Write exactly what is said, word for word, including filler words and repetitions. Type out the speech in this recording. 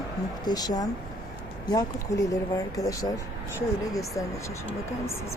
Muhteşem yakut kolyeleri var arkadaşlar. Şöyle göstermeye çalışıyorum. Bakar mısınız?